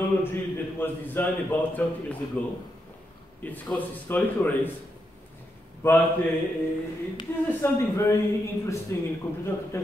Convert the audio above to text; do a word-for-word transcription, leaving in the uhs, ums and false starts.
Technology that was designed about thirty years ago. It's called systolic arrays. But uh, uh, this is something very interesting in computer architecture.